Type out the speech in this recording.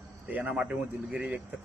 તો એના માટે હું દિલગીરી વ્યક્ત.